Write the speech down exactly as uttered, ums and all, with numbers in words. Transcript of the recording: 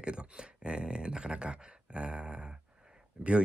けど、えー、なかなか、あ病院。